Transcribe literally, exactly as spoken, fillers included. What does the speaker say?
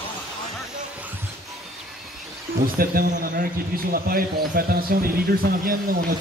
Au step down, on en a un qui est pris sur la pipe. On fait attention, les leaders s'en viennent. On a